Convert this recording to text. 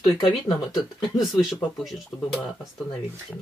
Что и ковид нам этот свыше попущен, чтобы мы остановились.